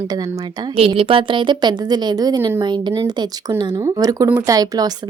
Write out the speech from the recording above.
ఉంటది అనమాట. ఇడ్లీ పాత్ర అయితే పెద్దది లేదు, ఇది నేను మా ఇంటి నుండి తెచ్చుకున్నాను. ఎవరి కుడుము టైప్ లో వస్తుంది.